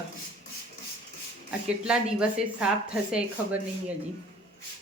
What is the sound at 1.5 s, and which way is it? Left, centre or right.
A woman's voice, centre.